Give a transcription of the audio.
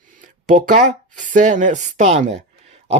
Поки все не стане. А